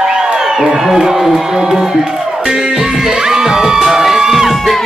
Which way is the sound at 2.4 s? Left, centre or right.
Centre.